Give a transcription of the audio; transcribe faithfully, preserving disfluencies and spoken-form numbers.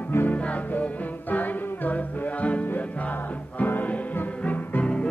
ชาติสุขสันต์คนเพื่อเชื้อชาติไทย